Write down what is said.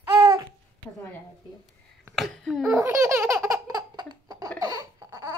समझ आ जाती है।